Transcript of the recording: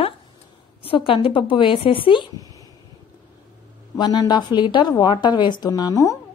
So కందిపప్పు వేసేసి 1.5 litre water వేస్తున్నాను.